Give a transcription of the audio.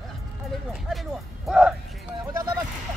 Allez loin, allez loin. Ouais, regarde là-bas.